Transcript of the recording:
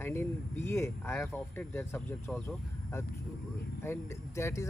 And in BA I have opted that subjects also, and that is.